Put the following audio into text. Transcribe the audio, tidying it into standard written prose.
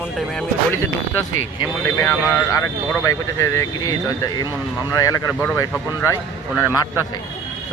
এমন টাইমে আমি গলিতে ঢুকতেছি, এমন টাইমে আমার আরেক বড় ভাই কইতেছে যে কিরে, এমন আমরা এলাকার বড় ভাই স্বপন রায় ওনারা মারতাছে।